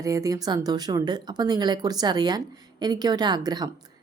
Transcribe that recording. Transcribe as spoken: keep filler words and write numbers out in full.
വളരെയധികം സന്തോഷമുണ്ട്. അപ്പോൾ നിങ്ങളെക്കുറിച്ച് അറിയാൻ എനിക്കൊരാഗ്രഹം.